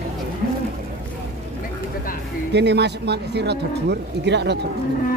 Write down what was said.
Kene Mas sing rada dhuwur, iki rak rada dhuwur.